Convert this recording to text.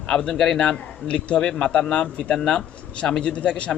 আবেদনকারীর নাম লিখতে হবে, মাতার নাম, পিতার নাম, স্বামী যদি থাকে স্বামী।